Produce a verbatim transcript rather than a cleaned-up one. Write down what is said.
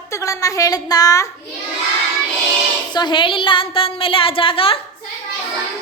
ಗಳನ್ನ ಹೇಳಿದ್ನಾ? ಸೊ ಹೇಳಿಲ್ಲ ಅಂತ ಅಂದ್ಮೇಲೆ ಆ ಜಾಗ.